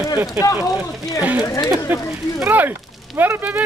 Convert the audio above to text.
Nog 100 keer. Roy, waarom ben